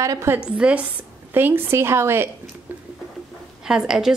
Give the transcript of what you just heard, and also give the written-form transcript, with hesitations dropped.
Got to put this thing, see how it has edges?